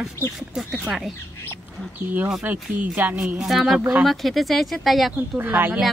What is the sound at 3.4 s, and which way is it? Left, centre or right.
Speech, centre.